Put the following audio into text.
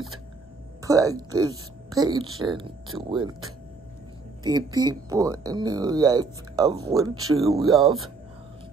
Practice patience with the people in your life of which you love.